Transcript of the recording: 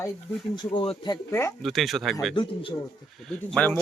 ভাই 200-300 কবুতর থাকবে। 200-300 থাকবে। 200-300 কবুতর থাকবে। 200-300। মানে।